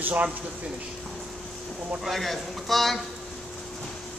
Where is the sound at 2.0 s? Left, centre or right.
Centre.